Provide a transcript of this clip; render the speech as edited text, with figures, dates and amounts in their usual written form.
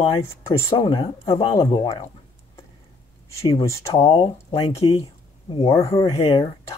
Life persona of Olive Oyl. She was tall, lanky, wore her hair